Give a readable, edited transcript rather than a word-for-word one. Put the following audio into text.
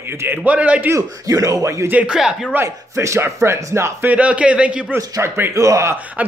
You did. What did I do? You know what you did. Crap, you're right. Fish are friends, not food. Okay, thank you, Bruce. Shark bait. Ugh. I'm